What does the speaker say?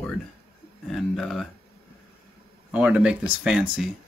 And I wanted to make this fancy.